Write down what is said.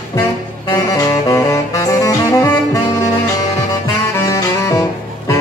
(no speech)